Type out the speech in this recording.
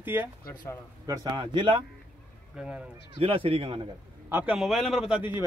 है घड़साना, घड़साना, जिला गंगानगर, जिला श्री गंगानगर। आपका मोबाइल नंबर बता दीजिए।